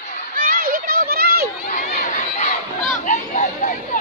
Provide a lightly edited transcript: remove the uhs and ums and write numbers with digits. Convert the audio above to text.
इकडे उभं राह.